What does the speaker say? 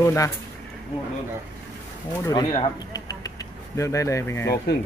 นู่นนะ นู่นครับ โอ้ดูดิ เอานี่แหละครับ เลือกได้เลยเป็นไง โลครึ่ง